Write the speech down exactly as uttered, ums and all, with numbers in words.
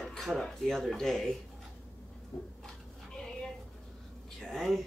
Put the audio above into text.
Cut up the other day. Okay.